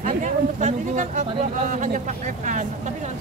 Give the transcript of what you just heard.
Hanya untuk saat ini kan hanya Pak FA, tapi nanti.